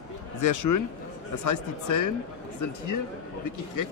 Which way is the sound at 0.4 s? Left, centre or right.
Left.